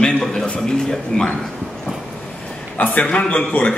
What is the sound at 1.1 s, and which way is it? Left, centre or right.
Speech, centre.